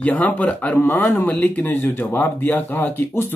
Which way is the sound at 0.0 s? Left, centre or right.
Left.